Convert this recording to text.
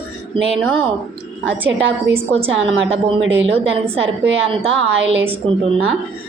నేను చటాకు తీసుకొచ్చాను అనమాట బొమ్మిడీలు. దానికి సరిపోయేంత ఆయిల్ వేసుకుంటున్నా.